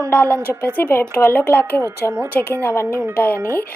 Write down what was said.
ఉండాలని చెప్పేసి మేము 12 o'clockకే వచ్చాము, చెకింగ్ అవన్నీ ఉంటాయని.